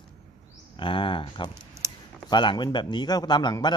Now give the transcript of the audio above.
ครับ ฝาหลังเป็นแบบนี้ก็ตามหลังมาตร